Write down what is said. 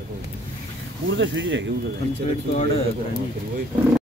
उधर तो सूझ रहेगी, उधर। कन्फेड तो आड़े है।